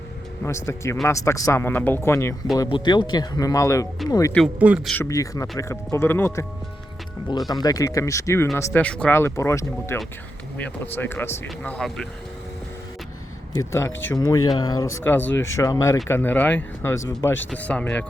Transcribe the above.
Ось такі. У нас так само на балконі були бутилки. Ми мали, ну, йти в пункт, щоб їх, наприклад, повернути. Були там декілька мішків, і в нас теж вкрали порожні бутилки. Тому я про це якраз і нагадую. І так, чому я розказую, що Америка не рай? Ось ви бачите самі, як.